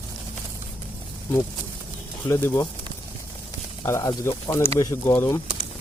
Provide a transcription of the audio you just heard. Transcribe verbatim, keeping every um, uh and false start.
মুখ খুলে দিব। আর আজকে অনেক বেশি গরম।